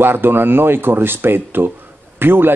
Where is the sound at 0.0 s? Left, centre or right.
Right.